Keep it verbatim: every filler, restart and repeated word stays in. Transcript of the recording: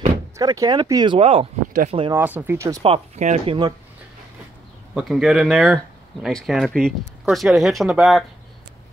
It's got a canopy as well. Definitely an awesome feature. It's pop canopy and look, looking good in there. Nice canopy. Of course, you got a hitch on the back.